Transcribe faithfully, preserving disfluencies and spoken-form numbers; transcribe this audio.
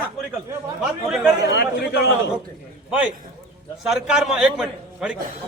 પૂરી કર, વાત પૂરી કરી. ભાઈ, સરકારમાં, એક મિનિટ ઘડીક.